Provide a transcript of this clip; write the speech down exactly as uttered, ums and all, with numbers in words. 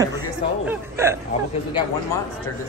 Never gets old. All because we got one monster.